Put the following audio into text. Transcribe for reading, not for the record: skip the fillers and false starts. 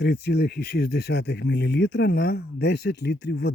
3,6 мл на 10 літрів води.